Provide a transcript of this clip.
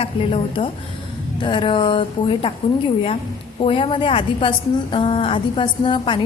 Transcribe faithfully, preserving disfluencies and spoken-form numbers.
टाकलेलं होतं. तर पोहे टाकून घेऊया. पोह्यामध्ये आधीपासून आधीपासनं पाणी.